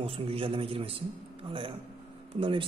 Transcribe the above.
Olsun, güncelleme girmesin araya. Bunların hepsi.